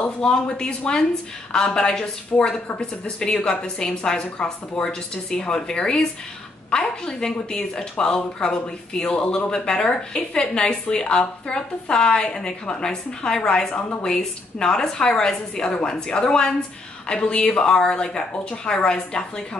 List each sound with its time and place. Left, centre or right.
0.2 s a woman's voice: centre